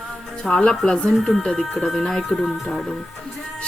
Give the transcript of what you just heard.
చాలా ప్లజెంట్ ఉంటుంది ఇక్కడ. వినాయకుడు ఉంటాడు.